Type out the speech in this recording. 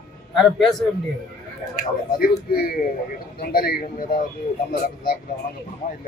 யாரும் பேசவே முடியாது. அந்த பதிவுக்கு தண்டனைகள் ஏதாவது தமிழக அரசு சார்பில் வழங்கப்படுமா இல்லை?